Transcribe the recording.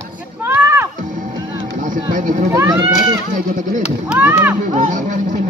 Last and final throw by Mercado. Medyo tagilid. Ang dribble. Nakakuha ni Mr.